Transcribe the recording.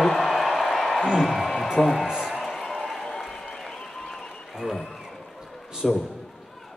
I promise. All right. So.